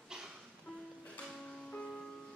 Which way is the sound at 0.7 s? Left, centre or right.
Centre.